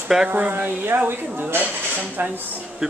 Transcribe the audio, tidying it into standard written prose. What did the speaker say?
Back room? Yeah, we can do that sometimes.